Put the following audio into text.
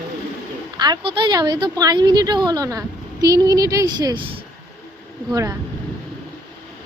আর কোথায় যাবে? তো 5 মিনিটও হলো না, 3 মিনিটেই শেষ ঘোরা।